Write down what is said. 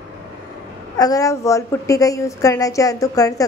अगर आप wall putty का यूज़ करना चाहें तो कर सकते।